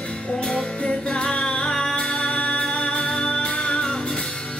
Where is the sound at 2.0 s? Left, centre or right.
Left.